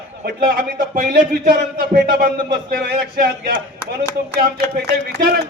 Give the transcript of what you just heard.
म्हटलं आम्ही तर पहिलेच विचारांचा फेटा बांधून बसलेलो आहे, लक्षात घ्या. म्हणून तुमचे आमचे फेटे विचारांचे.